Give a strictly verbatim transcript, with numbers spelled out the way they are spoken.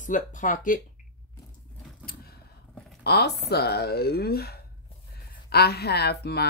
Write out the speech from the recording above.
Slip pocket. Also, I have my